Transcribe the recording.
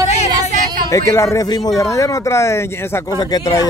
Es que la refri moderna ya no trae esa cosa que trae.